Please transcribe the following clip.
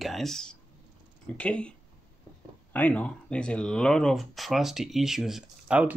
Guys, okay, I know there's a lot of trust issues out.